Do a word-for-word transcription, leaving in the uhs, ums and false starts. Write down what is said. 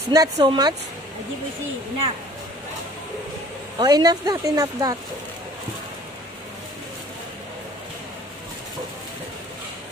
It's not so much. I give you see, enough. Oh, enough that, enough that.